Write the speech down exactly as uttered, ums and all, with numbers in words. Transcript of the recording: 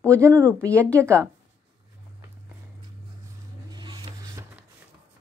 पूजन रूप यज्ञ का।